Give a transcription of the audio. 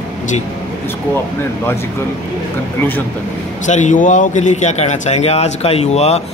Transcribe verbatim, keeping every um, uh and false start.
जी। इसको अपने logical conclusion तक। सर, युवाओं के लिए क्या कहना चाहेंगे? आज का युवा।